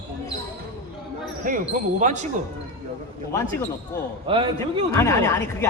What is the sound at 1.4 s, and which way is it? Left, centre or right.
Speech, right.